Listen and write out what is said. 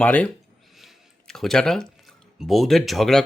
মারে খোঁচাটা, বউদের ঝগড়া।